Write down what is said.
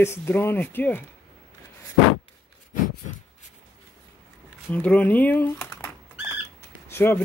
Esse drone aqui, ó. Um droninho. Deixa eu abrir.